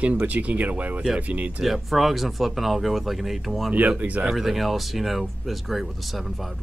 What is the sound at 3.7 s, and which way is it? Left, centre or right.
Speech, right.